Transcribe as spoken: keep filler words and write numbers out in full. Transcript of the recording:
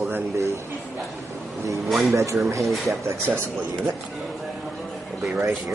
Will then be the one bedroom handicapped accessible unit. Will be right here.